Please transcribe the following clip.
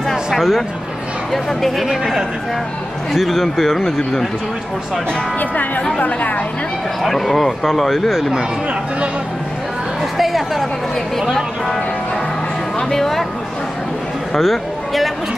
हजुर, यो त देखेकै हुन्छ। जीवजन्तु हेर्नु न, जीवजन्तु। यसमा हामी अलिक तल गएको होइन? हो, तल अहिले माथि। उस्तै जस्तो रहेछ त। हजुर, यसलाई।